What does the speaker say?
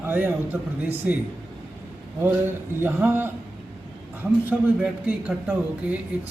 आए हैं उत्तर प्रदेश से और यहाँ हम सब बैठ के इकट्ठा होके एक।